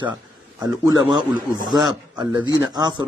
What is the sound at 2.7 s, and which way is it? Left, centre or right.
Speech, centre.